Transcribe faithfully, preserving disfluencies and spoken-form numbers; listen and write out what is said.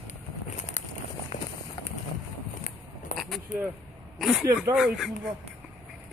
Się wypierdalaj, kurwa.